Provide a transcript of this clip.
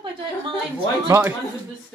I don't mind. Right in front of the